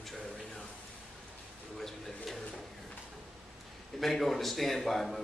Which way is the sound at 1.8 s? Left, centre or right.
Centre.